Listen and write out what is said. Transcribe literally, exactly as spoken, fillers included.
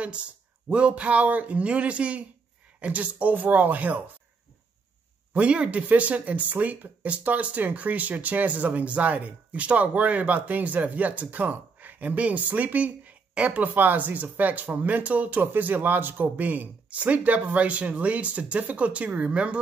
Willpower, immunity, and just overall health. When you're deficient in sleep, it starts to increase your chances of anxiety. You start worrying about things that have yet to come. And being sleepy amplifies these effects from mental to a physiological being. Sleep deprivation leads to difficulty remembering.